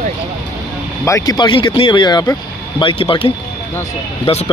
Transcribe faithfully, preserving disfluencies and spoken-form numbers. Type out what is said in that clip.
Bike की parking कितनी है भैया यहाँ पे? बाइक की पार्किंग दस रुपये।